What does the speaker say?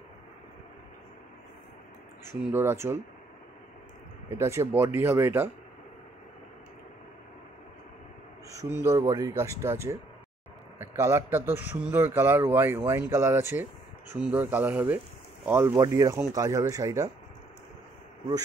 সুন্দর আঁচল। এটা আছে বডি হবে, এটা সুন্দর বডির কাজটা আছে। কালারটা তো সুন্দর colour, wine colour আছে, সুন্দর কালার হবে। অল বডি এরকম কাজ হবে শাড়িটা পুরো।